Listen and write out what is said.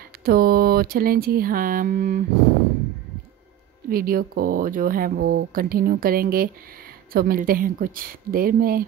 तो चलें जी, हम वीडियो को जो है वो कंटिन्यू करेंगे। सो मिलते हैं कुछ देर में।